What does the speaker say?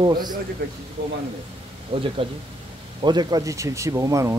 어제까지 75만 원. 어제까지? 어제까지 75만 원.